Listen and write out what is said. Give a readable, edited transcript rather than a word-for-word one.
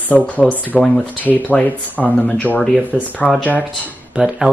So close to going with tape lights on the majority of this project, but